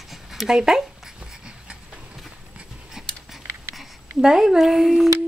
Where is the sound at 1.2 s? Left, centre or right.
Centre.